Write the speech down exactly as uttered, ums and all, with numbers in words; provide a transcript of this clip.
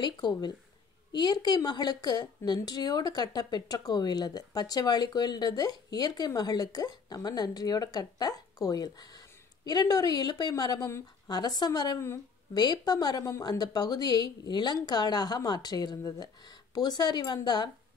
கோவில் இயற்கை மகளுக்கு நன்றியோடு கட்டப்பெற்ற கோவில் அது. பச்சைவாழி கோயில்ன்றது இயற்கை மகளுக்கு நம்ம நன்றியோடு கட்ட கோயில். இரண்டொரு இலுப்பை மரமும் அரச மரமும் வேப்ப மரமும் அந்த பகுதியை இளங்காடாக மாற்றியிருந்தது. பூசாரி வந்தார்.